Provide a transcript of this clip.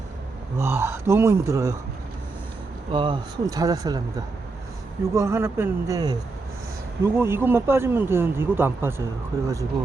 와, 너무 힘들어요. 와, 손 다 작살납니다. 요거 하나 뺐는데 이것만 빠지면 되는데 이것도 안 빠져요. 그래가지고.